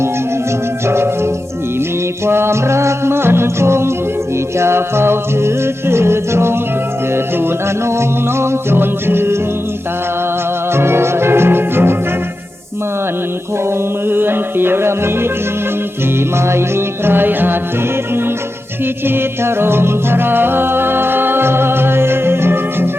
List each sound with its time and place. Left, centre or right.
0.9 s music: right
10.7 s music: right
13.7 s music: right
16.5 s music: right
19.0 s music: right